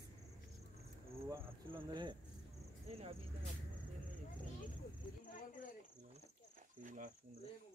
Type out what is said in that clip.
वो आपसे अंदर है। नहीं, अभी इधर अपने से नहीं है। लास्ट।